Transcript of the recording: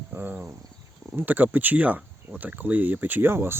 Ну, така печія. Отак, коли є печія у вас.